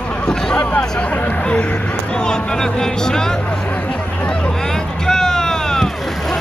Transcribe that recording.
Forward meditation and go!